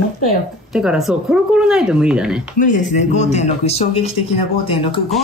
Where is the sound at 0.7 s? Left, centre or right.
Centre.